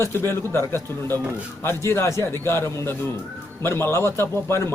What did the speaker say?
ముందస్తు బెయిల్కు దరఖాస్తులు ఉండవు, అర్జీ రాసే అధికారం ఉండదు. మరి మళ్ళా వస్తా పోపా అని.